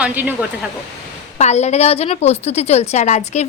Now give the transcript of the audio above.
Continue করতে থাকো। পার্লারে যাওয়ার জন্য প্রস্তুতি চলছে। আর আজকের